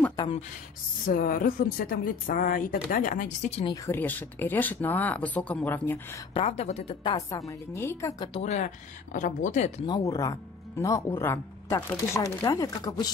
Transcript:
Там, с рыхлым цветом лица и так далее. Она действительно их решит. И решит на высоком уровне. Правда, вот это та самая линейка, которая работает на ура. На ура. Так, побежали далее. Как обычно.